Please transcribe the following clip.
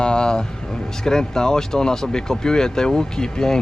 skrętna oś, to ona sobie kopiuje te łuki.